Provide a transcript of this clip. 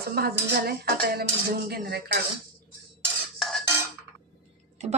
भाजून झालंय, आता याला मी धुवून घेणार आहे काढून. ते.